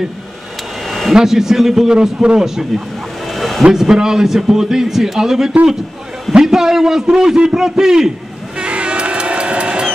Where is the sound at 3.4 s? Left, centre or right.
Centre.